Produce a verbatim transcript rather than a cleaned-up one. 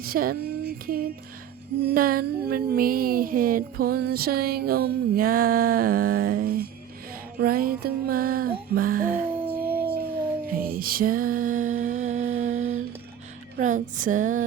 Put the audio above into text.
ฉันคิด นั้นมันมีเหตุผลใช่งมงาย ไรตั้งมากมาย ให้ฉัน รักเธอ